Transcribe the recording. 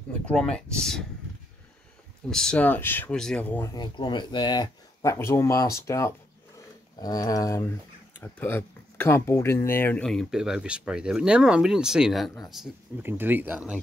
And the grommets and such. Where's the other one? Yeah, grommet there. That was all masked up. I put a cardboard in there and a bit of overspray there, but never mind, we didn't see that. We can delete that later.